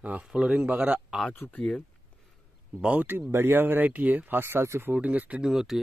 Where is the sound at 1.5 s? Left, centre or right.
Left.